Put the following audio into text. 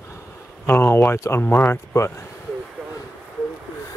I don't know why it's unmarked, but.